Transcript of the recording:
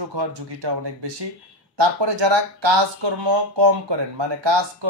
হওয়ার ঝুঁকিটা অনেক বেশি। তারপরে যারা কাজকর্ম কম করেন, মানে কাজ।